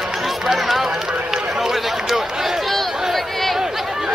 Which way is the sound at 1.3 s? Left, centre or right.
Centre.